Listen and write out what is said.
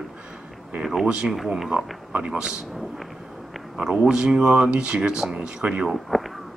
老人ホームがあります。老人は日月に光を。